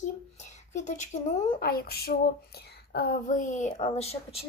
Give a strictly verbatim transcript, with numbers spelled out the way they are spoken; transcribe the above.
Квіточки. Ну, а якщо ви лише починаєте,